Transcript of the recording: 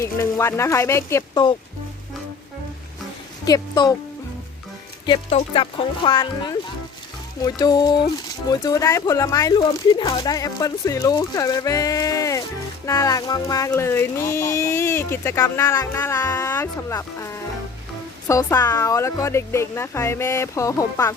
อีกหนึ่งวันนะคะแม่เก็บตก เก็บตก เก็บตกจับของขวัญ หมูจู หมูจูได้ผลไม้รวมพี่ดาวได้แอปเปิลสี่ลูกค่ะแม่แม่ๆน่ารักมาก ๆ เลยนี่กิจกรรมน่ารักน่ารักสำหรับ สาวๆ แล้วก็เด็กๆนะคะแม่พอหอมปาก